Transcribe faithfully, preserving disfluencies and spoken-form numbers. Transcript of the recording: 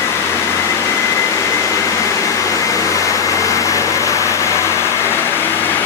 (no speech)